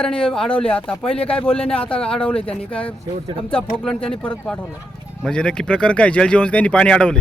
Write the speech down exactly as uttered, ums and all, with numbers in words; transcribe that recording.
अडवले आता. पहिले काय बोलले नाही, आता अडवले त्यांनी. काय आमचा फोकलन त्यांनी परत पाठवलं. म्हणजे नक्की प्रकरण काय? जलजीवन त्यांनी पाणी अडवले.